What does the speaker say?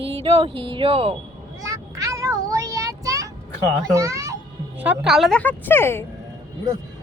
Hero hero. কালো হয়েছে। কালো। সব কালো দেখাচ্ছে। হ্যাঁ, পুরো।